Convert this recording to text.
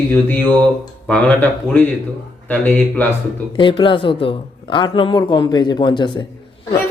যদি ও বাংলাটা পড়ে যেত তাহলে A+ হতো। A+ হতো। 8 নম্বর কম পেয়েছে 50-এ।